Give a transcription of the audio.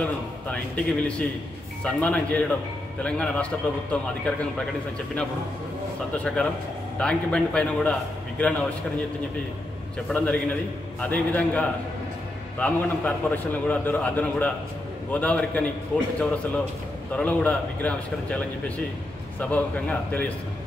తన ఇంటికి పిలిచి సన్మానం చేయడం తెలంగాణ రాష్ట్ర ప్రభుత్వం అధికారికంగా ప్రకటించని చెప్పినప్పుడు సంతోషకరం. ట్యాంక్ బండ్ పైన కూడా విగ్రహాన్ని ఆవిష్కరణ చేస్తని చెప్పడం జరిగినది. అదేవిధంగా రామగుండం కార్పొరేషన్లో కూడా ఆధ్వర్యం కూడా గోదావరిఖని కోర్టు చౌరస్తలో త్వరలో కూడా విగ్రహం ఆవిష్కరణ చేయాలని చెప్పేసి సభాముఖంగా తెలియజేస్తున్నాను.